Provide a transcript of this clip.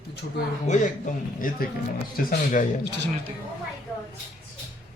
ছোট এরকম। ওই একদম এ থেকে, মানে স্টেশনের গায়ে। স্টেশনের থেকে।